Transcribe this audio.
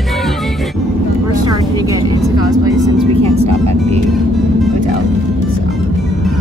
We're starting to get into cosplay since we can't stop at the hotel. So.